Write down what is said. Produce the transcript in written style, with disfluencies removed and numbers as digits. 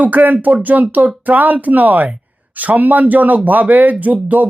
Ukraine পর্যন্ত Trump নয়, সম্মানজনকভাবে যুদ্ধ।